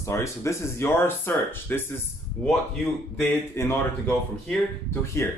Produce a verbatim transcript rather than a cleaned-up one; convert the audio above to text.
Story. So this is your search. This is what you did in order to go from here to here.